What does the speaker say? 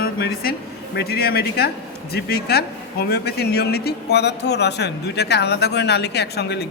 Medicine, materia Medica, জীববিজ্ঞান, হোমিওপ্যাথির নিয়ম নীতি, পদার্থ ও রসায়ন, দুইটাকে আলাদা করে না লিখে একসঙ্গে লিখবে।